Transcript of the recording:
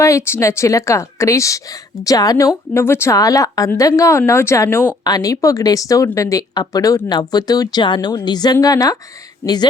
ఇచ్చిన చిలక క్రిష్, జాను నువ్వు చాలా అందంగా ఉన్నావు జాను అని పొగిడేస్తూ ఉంటుంది. అప్పుడు నవ్వుతూ జాను, నిజంగానా? నిజం.